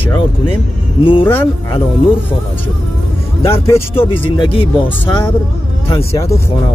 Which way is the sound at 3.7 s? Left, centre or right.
Centre.